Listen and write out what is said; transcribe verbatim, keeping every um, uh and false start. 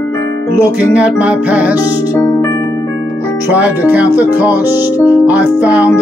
Looking at my past, I tried to count the cost. I found